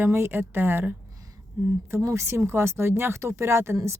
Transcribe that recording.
Прямий етер. Тому всім класного дня. Хто в Пирятин з